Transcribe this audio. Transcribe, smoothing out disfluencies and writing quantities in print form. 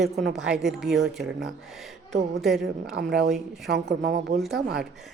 কোনো ভাইদের বিয়ে হয়েছিল না, তো ওদের আমরা ওই শঙ্কর মামা বলতাম আর।